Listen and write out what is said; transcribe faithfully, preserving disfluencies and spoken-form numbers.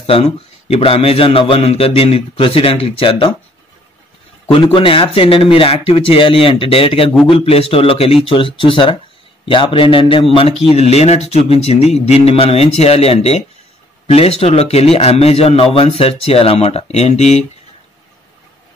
చేస్తాను. ఇప్పుడు Amazon now అని ఉంది కదా, దీన్ని ప్రొసీడ్ అని క్లిక్ చేద్దాం. కొన్ని కొన్ని యాప్స్ ఏంటంటే మీరు యాక్టివ్ చేయాలి అంటే డైరెక్ట్గా గూగుల్ ప్లే స్టోర్లోకి వెళ్ళి చూసారా, యాప్ ఏంటంటే మనకి ఇది లేనట్టు చూపించింది. దీన్ని మనం ఏం చేయాలి అంటే ప్లే స్టోర్లోకి వెళ్ళి అమెజాన్ now అని సెర్చ్ చేయాలన్నమాట. ఏంటి?